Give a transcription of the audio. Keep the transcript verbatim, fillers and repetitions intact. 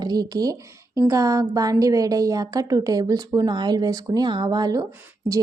కర్రీకి. ఇంకా బాండి వేడయ్యాక two table spoon oil వేసుకుని ఆవాలు.